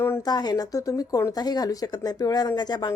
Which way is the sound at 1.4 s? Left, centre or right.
Left.